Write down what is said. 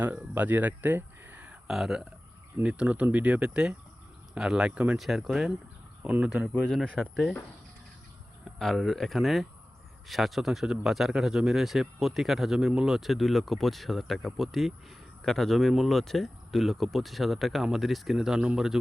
বাজিয়ে রাখতে আর নিত্য নতুন ভিডিও পেতে, আর like comment share করেন অন্যজনের প্রয়োজনের স্বার্থে। আর এখানে 7 শতাংশ বা 4 কাঠা জমি রয়েছে। প্রতি কাঠা জমির মূল্য হচ্ছে 2,25,000 টাকা। প্রতি কাঠা জমির মূল্য হচ্ছে 2,25,000 টাকা। আমাদের স্ক্রিনে দেওয়া নম্বরে।